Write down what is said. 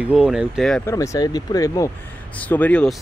Icone, tutte, però mi stai a dire pure che mo sto periodo.